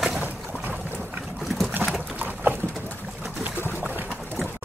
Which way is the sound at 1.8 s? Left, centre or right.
Right.